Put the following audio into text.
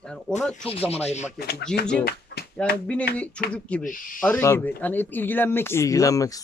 Yani ona çok zaman ayırmak gerekiyor. Civciv yani bir nevi çocuk gibi, arı gibi. Yani hep ilgilenmek istiyor. İlgilenmek.